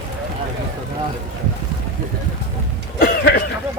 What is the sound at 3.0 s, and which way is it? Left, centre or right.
Cough, left.